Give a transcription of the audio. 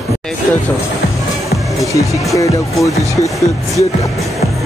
Ito so. Isi-secure the position.